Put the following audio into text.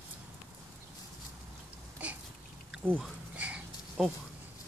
Oh. Oh.